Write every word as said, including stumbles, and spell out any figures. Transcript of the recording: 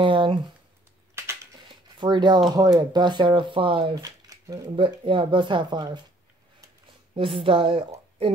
Free De La Hoya, best out of five. But yeah, best out of five. This is the.